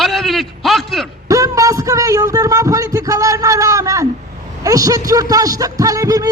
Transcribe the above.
Alevilik haktır. Tüm baskı ve yıldırma politikalarına rağmen eşit yurttaşlık talebimiz.